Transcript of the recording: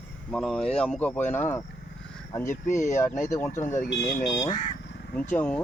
మనం ఏదో అమ్ముకోపోయినా అని చెప్పి వాటినైతే ఉంచడం జరిగింది. మేము ఉంచాము.